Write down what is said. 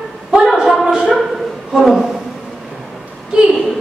হলো সব প্রশ্ন? হলো। কি?